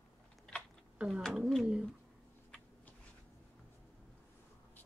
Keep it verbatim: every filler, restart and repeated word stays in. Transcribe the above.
Og yderligere.